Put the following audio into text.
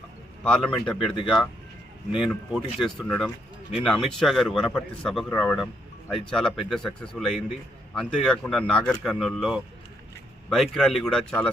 Parliament అభ్యర్థిగా నేను పోటీ చేస్తుండడం, నిన్న అమిత్ షా గారు వనపర్తి సభకు రావడం అది చాలా పెద్ద సక్సెస్ఫుల్ అయింది. అంతేకాకుండా నాగర్ కర్నూలులో బైక్ ర్యాలీ కూడా చాలా.